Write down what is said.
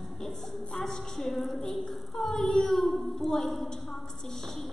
That's true. They call you boy who talks to sheep.